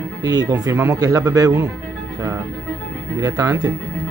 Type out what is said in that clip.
Y confirmamos que es la PP1, o sea, directamente.